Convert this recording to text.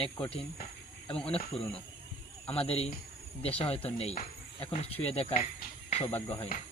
অনেক কঠিন এবং অনেক পুরনো, আমাদের এই দেশে হয়তো নেই, এখনো ছুঁয়ে দেখার সৌভাগ্য হয়নি।